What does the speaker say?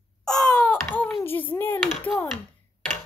Oh, orange is nearly gone.